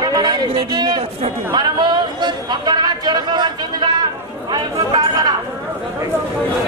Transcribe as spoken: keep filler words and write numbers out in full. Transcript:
మనము తొందరగా చేరుకోవాల్సిందిగా మా యొక్క ప్రార్థన.